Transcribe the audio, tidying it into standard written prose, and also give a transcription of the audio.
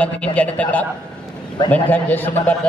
ᱛᱟᱹᱠᱤᱱ ᱜᱮ ᱟᱹᱰᱤ ᱛᱟᱜᱲᱟ᱾ ᱢᱮᱱᱠᱷᱟᱱ ᱡᱟᱹᱨᱥᱤ ᱱᱟᱢᱵᱟᱨ